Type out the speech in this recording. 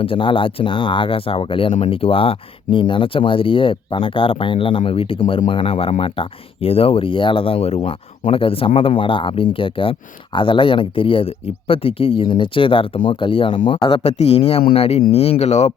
கொஞ்ச நாள் ஆச்சுன்னா ஆகாஷ் அவள் கல்யாணம் பண்ணிக்குவா. நீ நினச்ச மாதிரியே பணக்கார பையன்லாம் நம்ம வீட்டுக்கு மருமகனாக வரமாட்டான், ஏதோ ஒரு ஏழை தான் வருவான். உனக்கு அது சம்மதமாடா அப்படின்னு கேட்க, அதெல்லாம் எனக்கு தெரியாது, இப்போதைக்கு இந்த நிச்சயதார்த்தமோ கல்யாணமோ அதை பற்றி இனியா முன்னாடி நீங்களோ